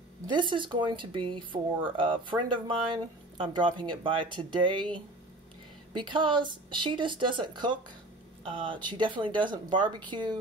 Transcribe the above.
This is going to be for a friend of mine. I'm dropping it by today because she just doesn't cook. She definitely doesn't barbecue.